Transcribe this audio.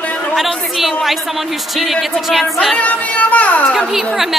I don't see why someone who's cheated gets a chance to compete for a medal.